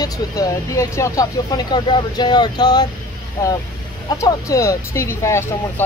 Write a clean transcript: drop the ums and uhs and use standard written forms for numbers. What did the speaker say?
With DHL Top Fuel Funny Car driver J.R. Todd. I talked to Stevie Fast on what it's like.